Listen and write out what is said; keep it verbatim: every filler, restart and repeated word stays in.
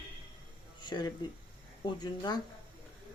Şöyle bir ucundan.